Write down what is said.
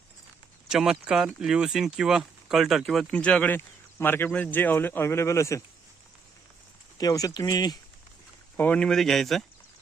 चमत्कार, लिहोसिन किंवा कल्टर किंवा तुमच्याकडे मार्केटमध्ये जे अवेलेबल असेल ते औषध तुम्ही फवारणीमध्ये घ्यायचं आहे.